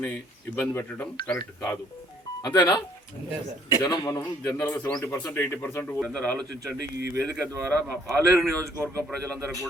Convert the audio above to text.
ఇబ్బంది పెట్టడం కరెక్ట్ కాదు, అంతేనా? జనం మనం జనరల్గా 70% 80% అందరూ ఆలోచించండి. ఈ వేదిక ద్వారా మా పాలేరు నియోజకవర్గం ప్రజలందరూ కూడా.